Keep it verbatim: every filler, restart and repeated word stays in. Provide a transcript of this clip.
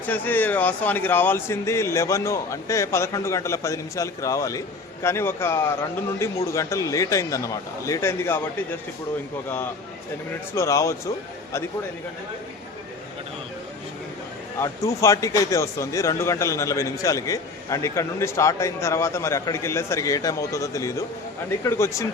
వచ్చేసి వాస్తవానికి రావాల్సింది లెవెన్ అంటే పదకొండు గంటల పది నిమిషాలకి రావాలి. కానీ ఒక రెండు నుండి మూడు గంటలు లేట్ అయిందన్నమాట. లేట్ అయింది కాబట్టి జస్ట్ ఇప్పుడు ఇంకొక టెన్ మినిట్స్లో రావచ్చు. అది కూడా ఎన్ని గంటలకి? ఆ టూ ఫార్టీకి అయితే వస్తుంది, రెండు గంటల నలభై నిమిషాలకి. అండ్ ఇక్కడ నుండి స్టార్ట్ అయిన తర్వాత మరి అక్కడికి వెళ్ళేసరికి ఏ టైం అవుతుందో తెలియదు. అండ్ ఇక్కడికి వచ్చిన.